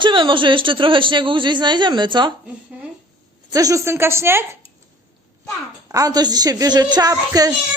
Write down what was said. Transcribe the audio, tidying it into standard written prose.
Zobaczymy, może jeszcze trochę śniegu gdzieś znajdziemy, co? Mhm. Chcesz, Justynka, śnieg? Tak. Antoś dzisiaj bierze czapkę.